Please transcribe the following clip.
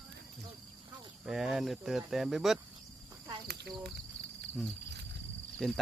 แปนเอิดเติดแตนไปเบิด เป็น